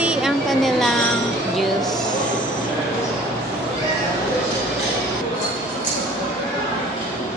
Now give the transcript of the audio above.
Ang kanilang juice.